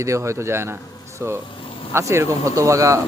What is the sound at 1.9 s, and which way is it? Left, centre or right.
Speech, right.